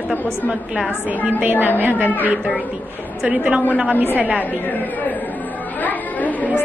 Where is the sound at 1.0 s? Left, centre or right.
Right.